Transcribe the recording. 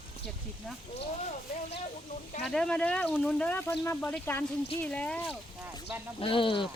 70เนาะ มาเด้อมาเด้ออุดหนุนเด้อเพิ่นมาบริการถึงที่แล้ว เออ